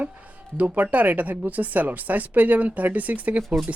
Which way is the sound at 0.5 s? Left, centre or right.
Right.